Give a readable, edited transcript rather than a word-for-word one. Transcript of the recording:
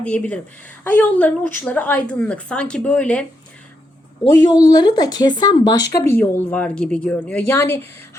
Diyebilirim. Ha, yolların uçları aydınlık. Sanki böyle o yolları da kesen başka bir yol var gibi görünüyor. Yani.